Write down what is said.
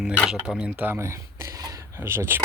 Że pamiętamy, że